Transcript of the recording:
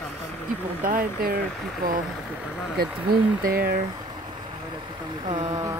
People die there, people get wounded there.